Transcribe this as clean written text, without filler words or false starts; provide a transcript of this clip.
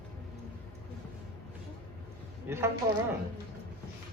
이 3번은.